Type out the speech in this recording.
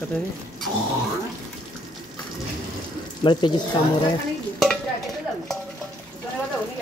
कर रहे हैं, बड़े तेज़ी से काम हो रहा है।